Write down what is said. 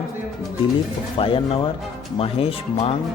Dilip Payannavar, Mahesh Mang.